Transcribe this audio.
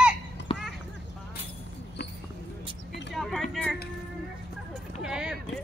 Good job, partner.